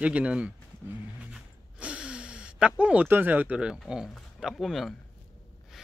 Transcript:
여기는 딱 보면 어떤 생각 들어요? 딱 보면.